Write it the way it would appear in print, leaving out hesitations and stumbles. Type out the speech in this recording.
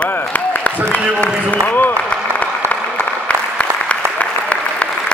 Sabine Montbrison. Bravo.